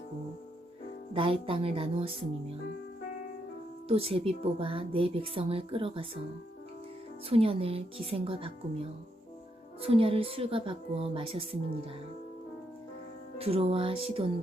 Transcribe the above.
나의 땅을 나누었음이며 또 제비 뽑아 내 백성을 끌어가서 소년을 기생과 바꾸며 소녀를 술과 바꾸어 마셨음이니라. 두로와 시돈.